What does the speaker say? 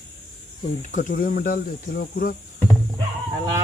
कटोरे में डाल दे तेलवा पूरा।